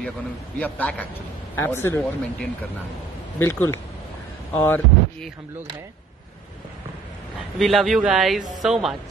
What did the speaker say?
We are back actually. Absolutely. और maintain करना है। बिल्कुल। और ये हम लोग हैं। We love you guys so much.